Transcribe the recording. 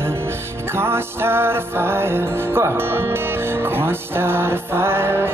You can't start a fire. Go on. Can't start a fire.